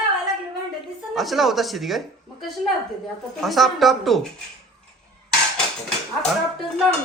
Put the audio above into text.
लावायला लागली भांडे दिसत. असं लावत असते ती काय? मग कशी लावते ते आता तुम्ही? असं आपटो आपटो. आपटं आपटंच लावणार.